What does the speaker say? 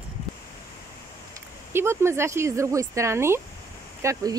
И вот мы зашли с другой стороны. Как вы